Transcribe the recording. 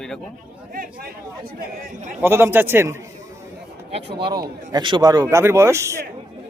এরকম। কত দাম চাচ্ছেন? 112। 112। গাভীর বয়স?